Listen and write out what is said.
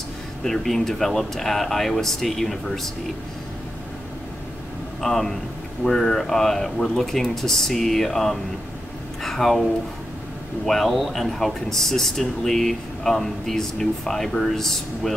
That are being developed at Iowa State University. We're looking to see how well and how consistently these new fibers